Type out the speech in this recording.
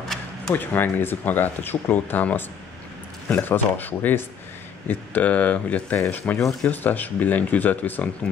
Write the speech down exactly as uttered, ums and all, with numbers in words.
Hogyha megnézzük magát a csuklótámaszt, illetve az alsó részt, itt uh, ugye teljes magyar kiosztás, billentyűzet viszont.